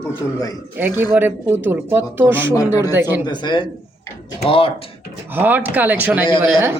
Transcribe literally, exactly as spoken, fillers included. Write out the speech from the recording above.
পুতুল ভাই। একেবারে পুতুল, কত সুন্দর দেখেন। চলতেছে hot hot collection একেবারে, হ্যাঁ।